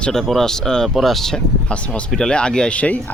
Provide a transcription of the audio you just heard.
সেটা পরে আসছে হসপিটালে, আগে আসছেই।